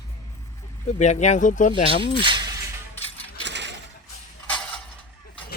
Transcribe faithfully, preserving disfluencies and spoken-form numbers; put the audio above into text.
ไปแบกยางสวนๆแต่หำ